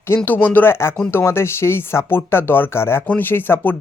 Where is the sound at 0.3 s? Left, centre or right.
Left.